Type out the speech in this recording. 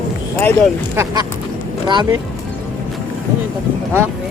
Idol. Rami. Ha?